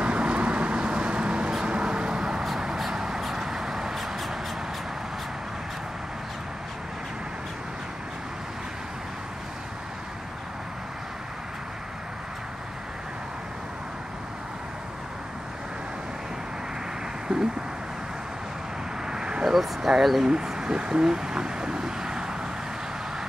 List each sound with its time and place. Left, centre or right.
0.0 s vehicle: right; by 4.4 s centre
19.0 s vehicle: centre
19.5 s speech: centre
20.2 s vehicle: centre